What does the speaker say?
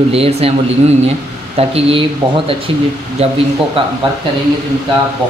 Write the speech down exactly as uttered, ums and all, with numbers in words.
Layers हैं वो ली हुई हैं, ताकि ये बहुत अच्छी जब इनको वर्क करेंगे तो इनका।